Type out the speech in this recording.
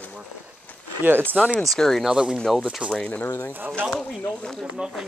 Yeah, it's not even scary now that we know the terrain and everything. Now that we know that there's nothing.